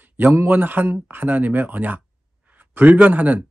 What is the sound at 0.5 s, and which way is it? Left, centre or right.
Speech, right.